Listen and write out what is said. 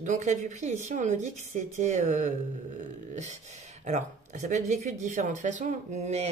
Donc la duperie, ici, on nous dit que c'était... Alors, ça peut être vécu de différentes façons, mais